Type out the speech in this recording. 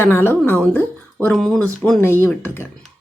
அளவு நான் வந்து ஒரு 3 ஸ்பூன் நெய் விட்டுருக்கேன்.